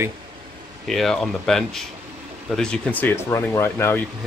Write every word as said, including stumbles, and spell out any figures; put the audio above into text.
Here on the bench, but as you can see, it's running right now. You can hear